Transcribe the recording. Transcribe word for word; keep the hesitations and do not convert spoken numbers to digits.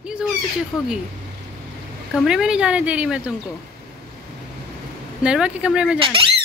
इतनी जोर से चीखोगी, कमरे में नहीं जाने दे रही मैं तुमको। नरवा के कमरे में जाना।